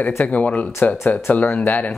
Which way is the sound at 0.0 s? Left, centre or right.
Left.